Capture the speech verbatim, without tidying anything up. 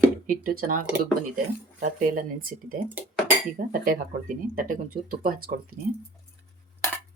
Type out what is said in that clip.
ಹಿಟ್ಟು ಚೆನ್ನಾಗಿ ಹುದುಗ್ ಬಂದಿದೆ. ರಾತ್ರಿ ಎಲ್ಲ ನೆನೆಸಿಟ್ಟಿದ್ದೆ. ಈಗ ತಟ್ಟೆಗೆ ಹಾಕ್ಕೊಳ್ತೀನಿ. ತಟ್ಟೆಗೆ ಒಂಚೂರು ತುಪ್ಪ ಹಚ್ಕೊಳ್ತೀನಿ.